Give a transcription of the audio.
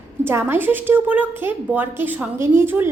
জামাই ষষ্ঠী উপলক্ষে বরকে সঙ্গে নিয়ে চললাম।